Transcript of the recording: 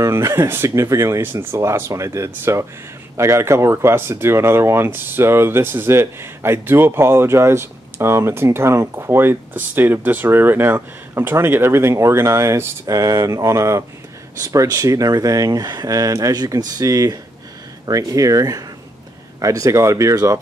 Significantly since the last one I did, so I got a couple requests to do another one, so this is it. I do apologize. It's in kind of quite the state of disarray right now. I'm trying to get everything organized and on a spreadsheet and everything, and as you can see right here, I had to take a lot of beers off.